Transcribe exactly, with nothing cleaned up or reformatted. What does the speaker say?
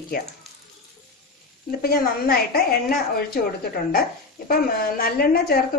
ഇതിപ്പോൾ ഞാൻ നന്നായിട്ട് എണ്ണ ഒഴിച്ചു കൊടുത്തിട്ടുണ്ട്. ഇപ്പം നല്ലെണ്ണ ചേർത്ത്.